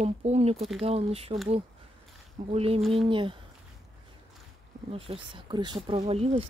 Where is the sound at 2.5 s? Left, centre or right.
Right.